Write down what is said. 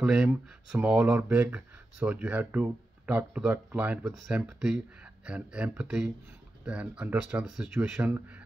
Claim, small or big. So you have to talk to the client with sympathy and empathy and understand the situation.